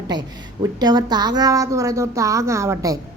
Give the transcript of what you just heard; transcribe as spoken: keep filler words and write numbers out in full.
ഉറ്റവർ താങ്ങാവാന്ന് പറയുന്നവർ താങ്ങാവട്ടെ.